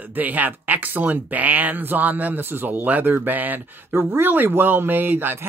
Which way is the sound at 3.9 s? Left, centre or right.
Right.